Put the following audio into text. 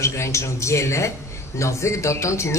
Graniczną wiele nowych, dotąd nie.